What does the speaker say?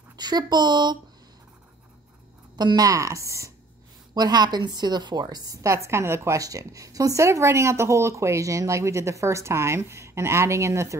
Triple the mass. What happens to the force? That's kind of the question. So instead of writing out the whole equation like we did the first time and adding in the